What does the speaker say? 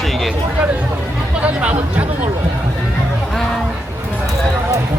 이게.